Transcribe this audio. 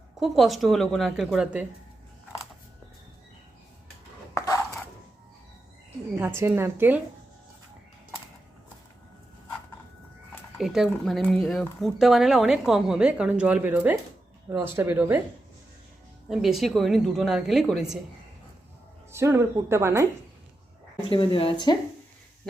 খুব কষ্ট হলো গো নারকেল কোড়াতে। গাছের নারকেল এটা মানে পুরটা বানালে অনেক কম হবে, কারণ জল বেরোবে, রসটা বেরোবে। আমি বেশি করিনি, দুটো নারকেলই করেছি। চলুন এবার পুরটা বানাই। ফ্লেমে দেওয়া আছে।